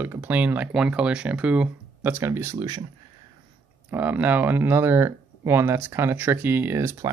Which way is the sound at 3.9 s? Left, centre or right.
Centre.